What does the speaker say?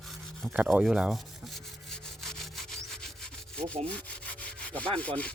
มันกัดออกอยู่แล้ว โอ้ผมกลับบ้านก่อน